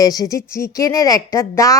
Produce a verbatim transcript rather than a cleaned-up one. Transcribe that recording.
এসেছি চিকেনের একটা দাম।